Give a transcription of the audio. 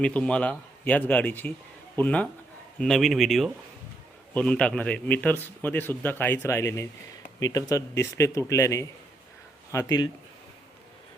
मी तुम्हाला याच गाडीची पुन्हा नवीन व्हिडिओ बनवून टाकणार आहे. मीटर्समध्ये सुद्धा काहीच राहिले नाही. मीटरचा डिस्प्ले तुटल्याने आतील.